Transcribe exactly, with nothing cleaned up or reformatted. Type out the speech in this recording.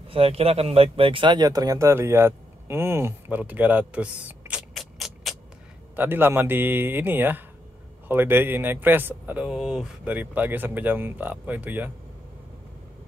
Saya kira akan baik-baik saja, ternyata lihat, hmm, baru tiga ratus. Tadi lama di ini ya, Holiday Inn Express. Aduh, dari pagi sampai jam apa itu ya?